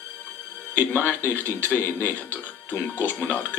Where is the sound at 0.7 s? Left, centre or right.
Left.